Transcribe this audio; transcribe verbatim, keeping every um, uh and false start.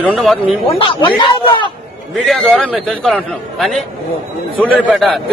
రెండు మాత్రం మేము మీడియా ద్వారా మేము తెలుసుకోవాలంటున్నాం. కానీ సూళ్లూరుపేట.